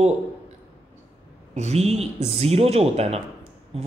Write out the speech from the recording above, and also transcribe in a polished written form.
V0 जो होता है ना,